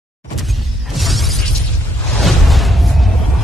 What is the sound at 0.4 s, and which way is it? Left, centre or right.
Shatter, centre.